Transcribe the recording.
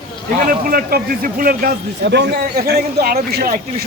এখানে ফুলের টব দিছি, ফুলের গাছ দিছি। এবং এখানে কিন্তু আরো বিষয়, একটি বিষয়।